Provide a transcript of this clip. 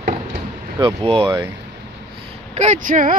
Good boy. Good job.